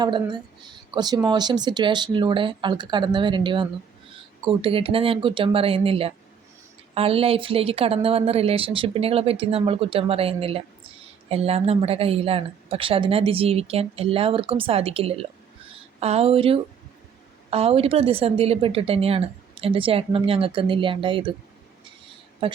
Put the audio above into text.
അവിടെ നിന്ന് കുറച്ച് മോശം സിറ്റുവേഷനിലൂടെ ആൾക്ക് കടന്നു വരേണ്ടി വന്നു. കൂട്ടുകെട്ടിനെ ഞാൻ കുറ്റം പറയുന്നില്ല. ആൾ ലൈഫിലേക്ക് കടന്നു വന്ന റിലേഷൻഷിപ്പിനെ പറ്റി നമ്മൾ കുറ്റം പറയുന്നില്ല. എല്ലാം നമ്മുടെ കയ്യിലാണ്. പക്ഷെ അതിനെ അതിജീവിക്കാൻ എല്ലാവർക്കും സാധിക്കില്ലല്ലോ. ആ ഒരു പ്രതിസന്ധിയിൽ പെട്ടിട്ട് തന്നെയാണ് എന്റെ ചേട്ടനും ഞങ്ങൾക്കിന്നില്ലാണ്ടായത്.